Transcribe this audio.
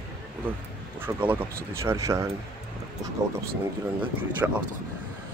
Bu da Qoşaqala qapısıdır. İçəri şəhərin Qoşaqala qapısından girəndə içə artıq.